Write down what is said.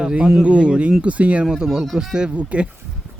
রিঙ্কু সিং এর মতো বল করছে বুকে।